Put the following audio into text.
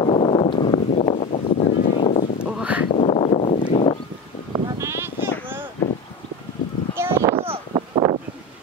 Ох.